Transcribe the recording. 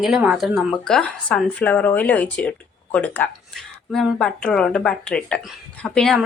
മാത്രം നമുക്ക് sunflower oil ഒഴിച്ച് കൊടുക്കാം. അപ്പോൾ നമ്മൾ ബട്ടർ ഉള്ളതുകൊണ്ട് ബട്ടർ ഇട്ട്. പിന്നെ നമ്മൾ.